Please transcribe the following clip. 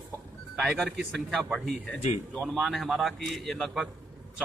Tiger की संख्या बढ़ी है जी। जो अनुमान है हमारा कि ये लगभग